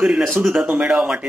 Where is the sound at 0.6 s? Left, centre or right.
Centre.